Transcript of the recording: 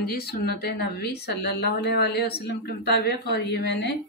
जी सुन्नत नबी सल्लल्लाहु अलैहि वसल्लम के मुताबिक। और ये मैंने।